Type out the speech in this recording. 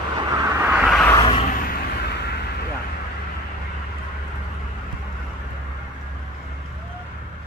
Yeah.